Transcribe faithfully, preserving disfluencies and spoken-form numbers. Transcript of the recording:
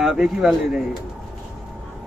आप एक ही बार ले रहे हैं।